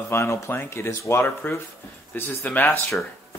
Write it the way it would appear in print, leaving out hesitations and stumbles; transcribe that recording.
Vinyl plank. It is waterproof. This is the master.